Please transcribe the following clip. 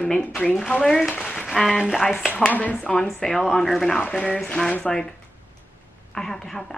Mint green color, and I saw this on sale on Urban Outfitters and I was like, I have to have that.